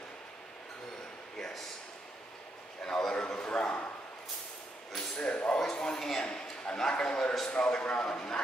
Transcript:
Good, yes. And I'll let her look around. Good sit. Always one hand. I'm not going to let her smell the ground. I'm not